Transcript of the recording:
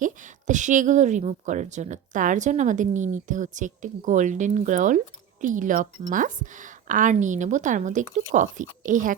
তো সেগুলো রিমুভ করার জন্য, তার জন্য আমাদের নিয়ে নিতে হচ্ছে একটি golden glow peel off mask, আর নিয়ে নেবো তার মধ্যে একটু কফি। এই।